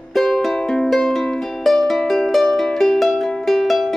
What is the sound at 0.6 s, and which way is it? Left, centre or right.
Music, centre.